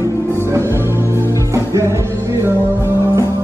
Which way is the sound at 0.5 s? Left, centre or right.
Right.